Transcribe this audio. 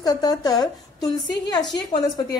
करतं? तर तुलसी ही अशी एक वनस्पती.